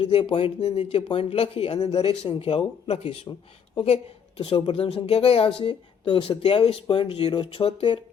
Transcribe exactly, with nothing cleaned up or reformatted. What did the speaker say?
રીતે પોઈન્ટની નીચે પોઈન્ટ લખી અને દરેક સંખ્યાઓ લખીશું. ઓકે, તો સૌપ્રથમ સંખ્યા કઈ આવશે? તો સત્યાવીસ પોઈન્ટ જીરો છોતેર.